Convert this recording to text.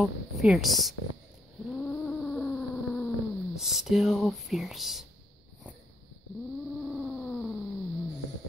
Fierce. Still fierce.